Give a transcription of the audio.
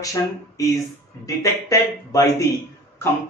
Is detected by the